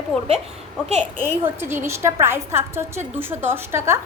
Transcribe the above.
পড়বে। ওকে, এই হচ্ছে জিনিসটা, প্রাইস থাকছে হচ্ছে 210 টাকা।